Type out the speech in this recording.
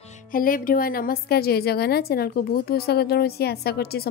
Hello everyone, ନମସ୍କାର, ଜୟ ଜଗନ୍ନାଥ। ଚ୍ୟାନେଲକୁ ବହୁତ ବହୁତ ସ୍ୱାଗତ ଜଣାଉଛି। ଆଶା କରୁଛି।